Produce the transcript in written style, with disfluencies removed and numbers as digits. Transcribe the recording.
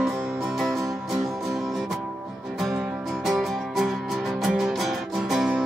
(no speech)